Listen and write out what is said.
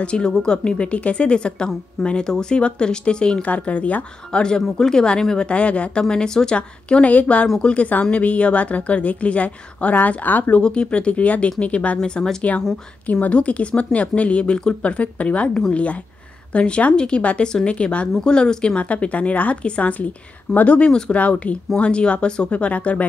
लालची लोगों को अपनी बेटी कैसे दे सकता हूँ। मैंने तो उसी वक्त रिश्ते से इनकार कर दिया और जब मुकुल के बारे में बताया गया तब मैंने सोचा क्यों ना एक बार मुकुल के सामने भी यह बात रखकर देख ली जाए। और आज आप लोगों की प्रतिक्रिया देखने के बाद मैं समझ गया हूँ कि मधु की किस्मत ने अपने लिए बिल्कुल परफेक्ट परिवार ढूंढ लिया है। घनश्याम जी की बातें सुनने के बाद मुकुल और उसके माता पिता ने राहत की सांस ली। मधु भी मुस्कुरा उठी। मोहन जी वापस सोफे पर आकर बैठ।